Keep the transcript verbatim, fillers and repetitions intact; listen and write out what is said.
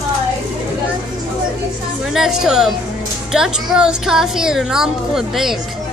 We're next to a Dutch Bros Coffee and an Umpqua Bank.